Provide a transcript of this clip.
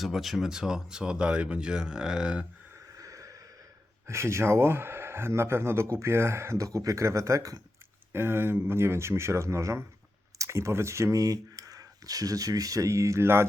Zobaczymy, co dalej będzie się działo. Na pewno dokupię krewetek, bo nie wiem, czy mi się rozmnożą. I powiedzcie mi, czy rzeczywiście i lać.